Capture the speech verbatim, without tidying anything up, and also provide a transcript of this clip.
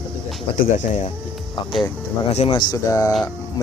Petugasnya ya. Oke, terima kasih Mas sudah.